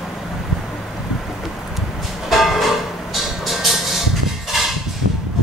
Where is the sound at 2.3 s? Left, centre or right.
Centre.